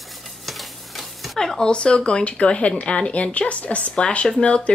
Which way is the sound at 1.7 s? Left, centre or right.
Left.